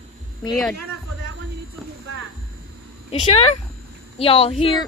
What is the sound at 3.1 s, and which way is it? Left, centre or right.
A woman's voice, left.